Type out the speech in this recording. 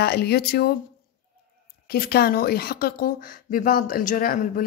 اليوتيوب كيف كانوا يحققوا ببعض الجرائم.